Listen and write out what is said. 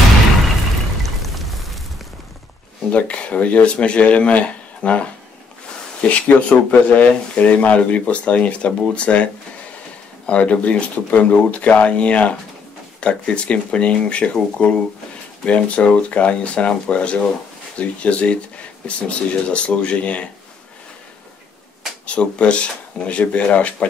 No tak věděli jsme, že jedeme na těžkého soupeře, který má dobrý postavení v tabulce, ale dobrým vstupem do utkání a taktickým plněním všech úkolů během celého utkání se nám podařilo zvítězit. Myslím si, že zaslouženě. Soupeř, ne že by hrál špatně.